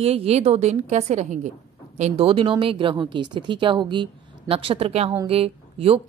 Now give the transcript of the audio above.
ये 2 दिन कैसे रहेंगे, इन 2 दिनों में ग्रहों की स्थिति क्या होगी, नक्षत्र क्या होंगे, योग।